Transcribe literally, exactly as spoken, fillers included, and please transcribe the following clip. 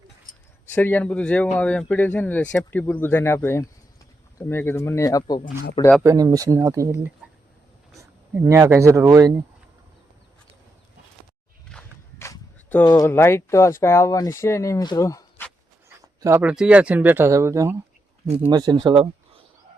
સરિયાને બધું જેવું આવે એમ પીડેલ છે ને, એટલે સેફ્ટી બૂટ બધાને આપે એમ. તો મેં કીધું મને આપો, પણ આપણે આપે નહીં, મશીન આપી એટલે ત્યાં કાંઈ જરૂર હોય નહીં. તો લાઇટ તો આજ કાંઈ આવવાની છે નહીં મિત્રો, તો આપણે તૈયાર થઈને બેઠા છે બધું મશીન ચલાવવા.